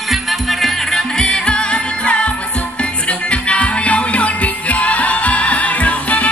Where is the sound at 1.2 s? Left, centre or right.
Centre.